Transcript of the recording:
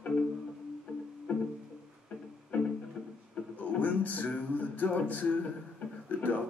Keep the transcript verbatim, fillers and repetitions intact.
I went to the doctor, the doctor.